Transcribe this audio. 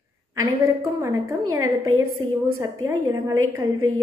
அனைவருக்கும் வணக்கம். எனது பெயர் சிவு சத்யா. இளங்கலை கல்வி.